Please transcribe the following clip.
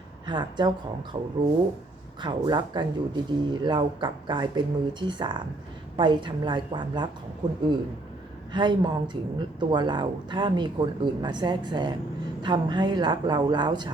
หากเจ้าของเขารู้ เขารักกันอยู่ดีๆ เรากลับกลายเป็นมือที่สามไปทำลายความรักของคนอื่น ให้มองถึงตัวเราถ้ามีคนอื่นมาแทรกแซงทำให้รักเราร้าวฉาน